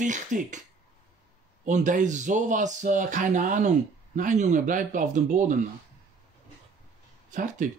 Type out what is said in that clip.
Wichtig. Und der ist sowas, keine Ahnung. Nein, Junge, bleib auf dem Boden. Fertig.